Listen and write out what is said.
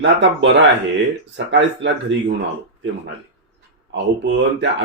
तिला आता बरं आहे, सकाळीच तिला घरी घेऊन आलो, ते म्हणाले. अहो, पण त्या.